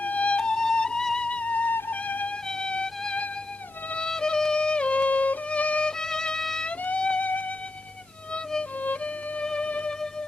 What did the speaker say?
(no speech)